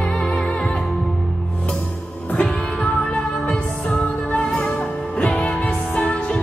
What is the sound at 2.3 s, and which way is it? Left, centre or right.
Music, left.